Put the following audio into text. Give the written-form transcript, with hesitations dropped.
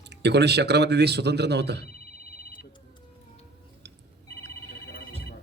1911मध्ये देश स्वतंत्र नव्हता.